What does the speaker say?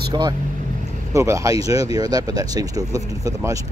Sky. A little bit of haze earlier in that, but that seems to have lifted for the most